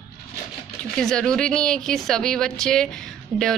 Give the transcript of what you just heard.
क्योंकि ज़रूरी नहीं है कि सभी बच्चे।